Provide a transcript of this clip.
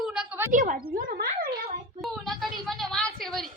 નકર દેવા જો ને મારો લેવાય. નકરી મને મારશે વળી.